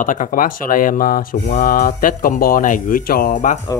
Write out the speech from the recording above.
Tất cả các bác, sau đây em sử dụng test combo này gửi cho bác.